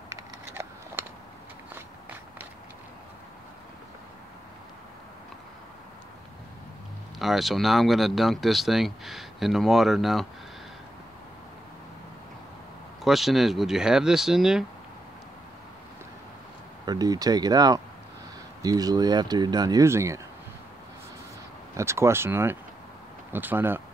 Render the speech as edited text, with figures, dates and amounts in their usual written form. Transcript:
Alright, so now I'm going to dunk this thing in the water now. Question is, would you have this in there? Or do you take it out usually after you're done using it? That's a question, right? Let's find out.